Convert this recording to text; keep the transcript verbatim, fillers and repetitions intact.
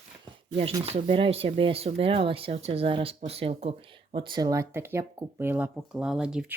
Я ж не собираюся, аби я собиралася оце зараз посилку отсилати, так я б купила, поклала дівчатам.